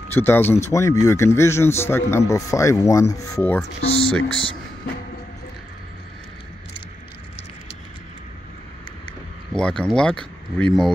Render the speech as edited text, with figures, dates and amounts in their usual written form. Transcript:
2020 Buick Envision, stock number 5146. Lock unlock, remote.